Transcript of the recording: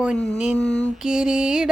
പൊന്നിൻ കിരീട.